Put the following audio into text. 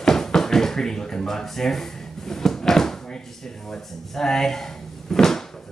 Very pretty looking box there. We're interested in what's inside.